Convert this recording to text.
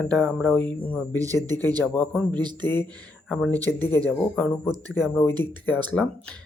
আমরা ওই ব্রিজের দিকেই যাব এখন। ব্রিজ দিয়ে আমরা নিচের দিকে যাব, কারণ উপর থেকে আমরা ওই দিক থেকে আসলাম।